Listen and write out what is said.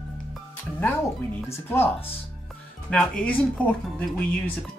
And now what we need is a glass. Now it is important that we use a